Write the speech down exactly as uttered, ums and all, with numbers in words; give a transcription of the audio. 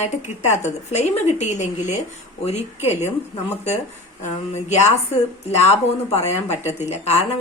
ആയിട്ട് കിട്ടാത്തത്. ഫ്ലെയിം കിട്ടിയില്ലെങ്കിൽ ഒരിക്കലും നമുക്ക് ഗ്യാസ് ലാഭമെന്ന് പറയാൻ പറ്റത്തില്ല. കാരണം.